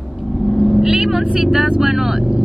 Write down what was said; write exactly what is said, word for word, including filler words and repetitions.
Limoncitas, bueno,